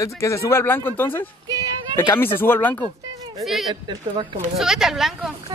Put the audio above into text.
¿Que se sube al blanco entonces? El Cami se sube al blanco. Sí. Él te va a caminar. Súbete al blanco.